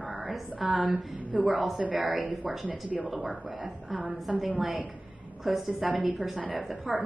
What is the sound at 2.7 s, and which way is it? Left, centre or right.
Speech, right.